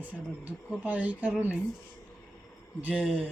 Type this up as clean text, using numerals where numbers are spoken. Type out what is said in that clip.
আবার দুঃখ পায় এই কারণেই যে।